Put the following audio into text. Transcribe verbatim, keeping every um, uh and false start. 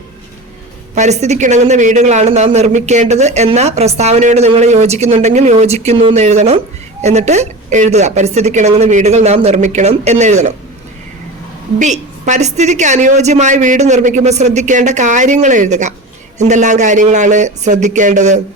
പരിസ്ഥിതിക്കിണങ്ങുന്ന വീടുകളാണ് നാം നിർമ്മിക്കേണ്ടത് എന്ന പ്രസ്താവനയോട് നിങ്ങൾ യോജിക്കുന്നുണ്ടെങ്കിൽ യോജിക്കുന്നു എന്ന് എഴുതണം. എന്നിട്ട് എഴുതുക, പരിസ്ഥിതിക്കിണങ്ങുന്ന വീടുകൾ നാം നിർമ്മിക്കണം എന്ന് എഴുതണം. ബി, പരിസ്ഥിതിക്ക് അനുയോജ്യമായ വീട് നിർമ്മിക്കുമ്പോൾ ശ്രദ്ധിക്കേണ്ട കാര്യങ്ങൾ എഴുതുക. എന്തെല്ലാം കാര്യങ്ങളാണ് ശ്രദ്ധിക്കേണ്ടത്?